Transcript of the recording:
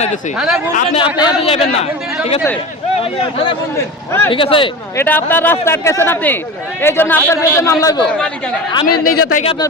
আপনি আপনি যাবেন না, ঠিক আছে? ঠিক আছে, এটা আপনার রাস্তা আটকেছেন আপনি, এই জন্য আপনার বিরুদ্ধে মামলা হইব। আমি নিজে থেকে আপনার।